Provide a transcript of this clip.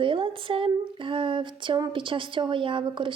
Це. Під час цього я використовувала.